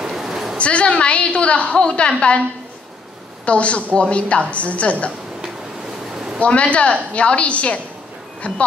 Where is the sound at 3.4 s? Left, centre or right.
Left.